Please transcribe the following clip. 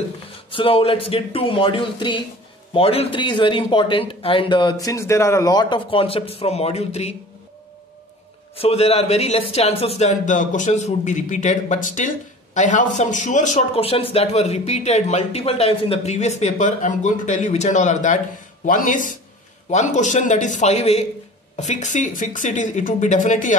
So now let's get to module 3. Module 3 is very important, and since there are a lot of concepts from module 3, so there are very less chances that the questions would be repeated, but still I have some sure shot questions that were repeated multiple times in the previous paper. I'm going to tell you which and all are that. One is one question, that is 5A. Fix it would be definitely